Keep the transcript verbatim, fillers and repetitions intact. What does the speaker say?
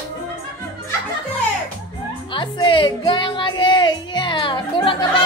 Asik, goyang lagi. Iya, yeah. Kurang ke bawah.